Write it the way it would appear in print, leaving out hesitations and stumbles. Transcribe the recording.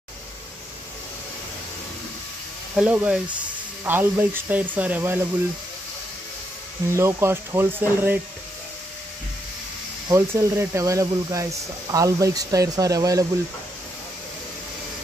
Hello guys, all bikes tires are available in low cost wholesale rate. Wholesale rate available guys. All bikes tires are available.